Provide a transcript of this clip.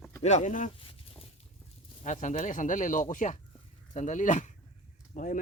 Ayan na. Ah, sandali, sandali, loko siya. Sandali lang. Baka.